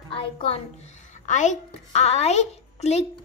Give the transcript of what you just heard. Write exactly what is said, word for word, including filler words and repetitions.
Icon. I, I click.